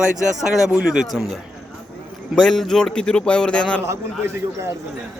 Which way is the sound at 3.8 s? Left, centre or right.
Right.